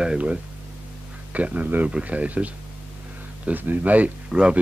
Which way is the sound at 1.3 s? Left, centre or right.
Right.